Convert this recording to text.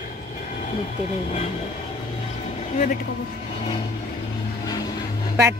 నువ్వు తినే. నువ్వే పెట్టుకో.